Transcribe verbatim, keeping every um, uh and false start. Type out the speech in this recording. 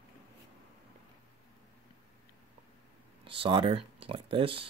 Solder like this.